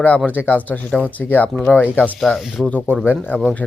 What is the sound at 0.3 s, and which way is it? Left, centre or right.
Speech, left.